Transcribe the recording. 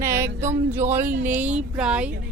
একদম জল নেই প্রায়।